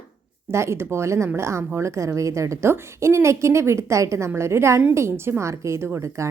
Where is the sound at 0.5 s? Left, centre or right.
Right.